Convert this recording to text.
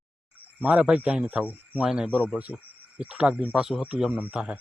મારે ભાઈ ક્યાંય નહીં થવું, હું આઈને બરોબર છું. એ થોડાક દિન પાછું હતું એમને એમ થાય.